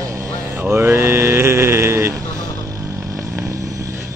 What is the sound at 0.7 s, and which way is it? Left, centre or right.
Sheep, right.